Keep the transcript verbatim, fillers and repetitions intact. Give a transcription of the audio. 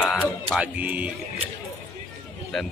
Pagi gitu ya. Dan